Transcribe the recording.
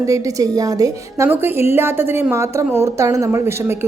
ചെയ്യാതെ നമുക്ക് ഇല്ലാത്തതിനെ മാത്രം ഓർത്താണ് നമ്മൾ വിഷമിക്കുന്നത്.